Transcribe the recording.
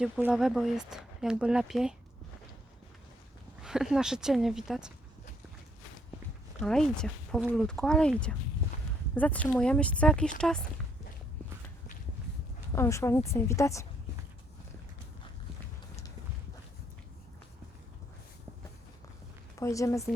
Bólowe, bo jest jakby lepiej. Nasze cienie widać. Ale idzie. Powolutku, ale idzie. Zatrzymujemy się co jakiś czas. O, już chyba nic nie widać. Pojedziemy z nim.